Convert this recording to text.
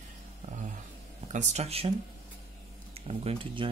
Construction. I'm going to join.